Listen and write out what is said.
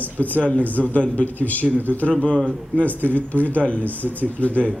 Спеціальних завдань батьківщини, то треба нести відповідальність за цих людей.